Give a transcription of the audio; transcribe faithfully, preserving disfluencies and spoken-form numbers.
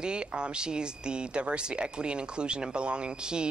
Um, she's the Diversity, Equity, and Inclusion and Belonging Key.